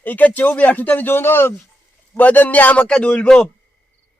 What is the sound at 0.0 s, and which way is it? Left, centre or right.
Speech, left.